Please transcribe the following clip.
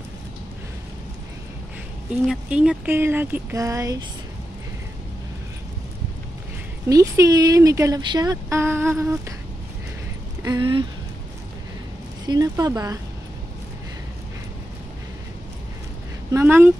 Ingat-ingat kayo lagi, guys. Missy, mega love shout out. Sino pa ba? Mamang.